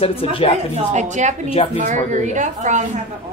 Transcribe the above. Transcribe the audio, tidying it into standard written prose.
Said it's a Japanese margarita from